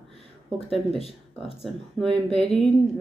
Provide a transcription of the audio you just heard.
հոկտեմբեր, կարծեմ, նոյեմբերին։